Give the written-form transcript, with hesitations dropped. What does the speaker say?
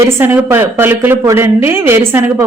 వేరుశనగ పలుకుల పొడి అండి. వేరుశనగ.